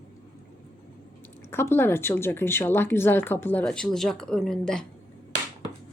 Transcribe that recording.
Kapılar açılacak inşallah. Güzel kapılar açılacak önünde.